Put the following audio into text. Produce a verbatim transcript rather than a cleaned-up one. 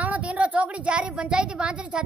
तीन रो चौकड़ी, चार री पंचायती, पांच री।